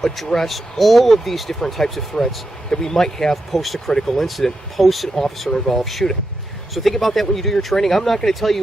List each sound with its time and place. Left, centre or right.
0.2 s speech: centre
3.5 s speech: centre
5.1 s speech: centre